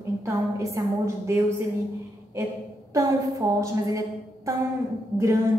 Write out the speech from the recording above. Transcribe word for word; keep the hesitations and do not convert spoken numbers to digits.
Então, esse amor de Deus, ele é tão forte, mas ele é tão grande.